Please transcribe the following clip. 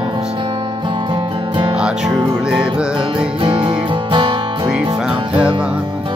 I truly believe we found heaven.